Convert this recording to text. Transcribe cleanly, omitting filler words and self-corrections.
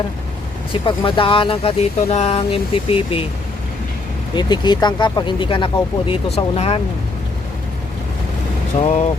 Kasi pag madaanan ka dito ng MTPB, titikitan ka pag hindi ka nakaupo dito sa unahan. So,